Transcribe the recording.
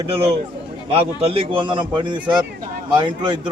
బిడ్డలు మాకు తల్లికి వందనం పడింది సార్. మా ఇంట్లో ఇద్దరు.